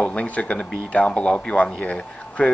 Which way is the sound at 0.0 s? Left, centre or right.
Left.